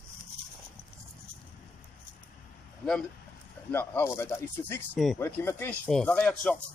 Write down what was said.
هنا ها هو بعدا il se fixe، ولكن ما كاينش la réaction.